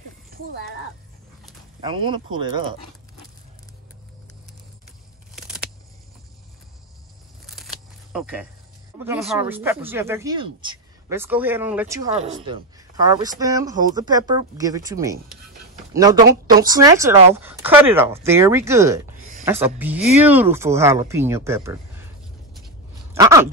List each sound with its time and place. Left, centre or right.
0.3 s speech: right
1.8 s a man's voice: centre
7.4 s a sound: centre
9.3 s a man's voice: centre
23.1 s a man's voice: centre